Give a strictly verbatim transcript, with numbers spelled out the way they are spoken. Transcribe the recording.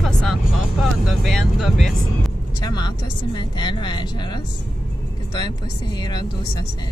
Lopas ant lopo, duobė ant duobės. Čia matosi Metelio ežeras, kitoj pusėje yra Dusios ežeras.